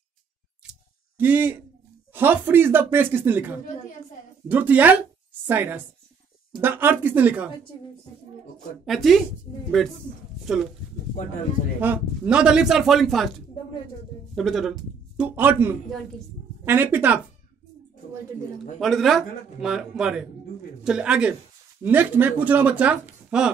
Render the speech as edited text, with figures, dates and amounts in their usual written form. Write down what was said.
कि how free is the press किसने लिखा? Dorothy L Sayers. The earth किसने लिखा? H E Bates. चलो हाँ, now the leaves are falling fast, W to autumn and epitaph मारे। चलिए आगे नेक्स्ट मैं पूछ रहा हूँ बच्चा, हाँ।